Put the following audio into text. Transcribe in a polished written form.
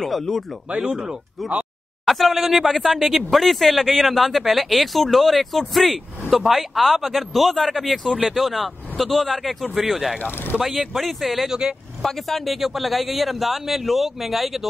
लो, लूट लो भाई, लूट लो। अस्सलाम वालेकुम जी, पाकिस्तान डे की बड़ी सेल लग गई है रमजान से पहले। एक सूट लो और एक सूट फ्री। तो भाई आप अगर 2000 का भी एक सूट लेते हो ना तो 2000 का एक सूट फ्री हो जाएगा। तो भाई ये एक बड़ी सेल है जो कि पाकिस्तान डे के ऊपर लगाई गई है। रमजान में लोग महंगाई के दौर।